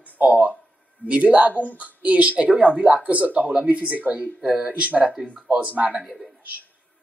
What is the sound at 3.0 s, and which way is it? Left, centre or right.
A woman's voice, right.